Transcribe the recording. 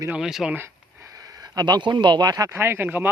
พี่น้องในช่วงนะ บางคนบอกว่าทักทายกันเข้ามา